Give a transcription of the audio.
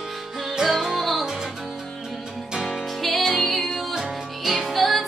Alone. Can you even